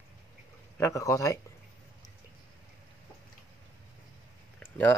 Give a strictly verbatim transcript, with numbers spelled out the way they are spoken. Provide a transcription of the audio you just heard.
Rất là khó thấy. Đó.